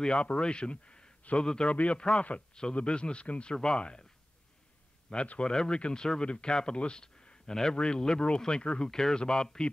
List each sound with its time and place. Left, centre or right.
0.0 s speech: left
1.7 s speech: left
5.1 s speech: left
5.4 s speech: centre